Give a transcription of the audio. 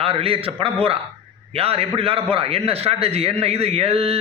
யார் வெளியேற்றப்பட போகிறா, யார் எப்படி விளையாட போகிறா, என்ன ஸ்ட்ராட்டஜி, என்ன இது.